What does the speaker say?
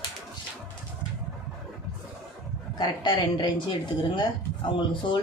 கரெக்டாக 2.5 இன்ச்சு எடுத்துக்கிறோங்க. அவங்களுக்கு.